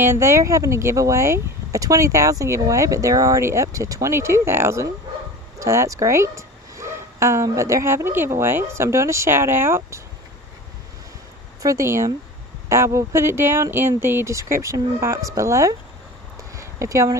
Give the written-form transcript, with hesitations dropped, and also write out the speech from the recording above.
And they're having a giveaway, a 20,000 giveaway, but they're already up to 22,000. So that's great. But they're having a giveaway, so I'm doing a shout out for them. I will put it down in the description box below if y'all want.